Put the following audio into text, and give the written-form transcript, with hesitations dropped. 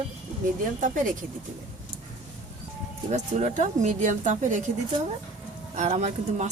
Medium তাপে রেখে দিতে হবে। এবার চুলোটা মিডিয়াম তাপে রেখে দিতে হবে। আর আমার কিন্তু মাছ।